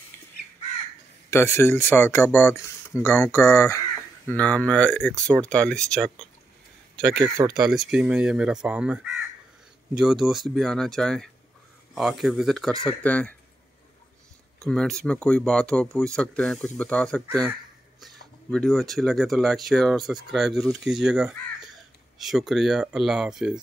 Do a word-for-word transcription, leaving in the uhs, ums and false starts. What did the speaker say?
तहसील सादिकाबाद, गांव का नाम है एक सौ अड़तालीस चक, चक एक सौ अड़तालीस पी में ये मेरा फार्म है। जो दोस्त भी आना चाहें आके विज़िट कर सकते हैं। कमेंट्स में कोई बात हो पूछ सकते हैं, कुछ बता सकते हैं। वीडियो अच्छी लगे तो लाइक, शेयर और सब्सक्राइब ज़रूर कीजिएगा। शुक्रिया, अल्लाह हाफिज़।